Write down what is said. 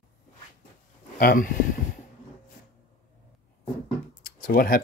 So what happened?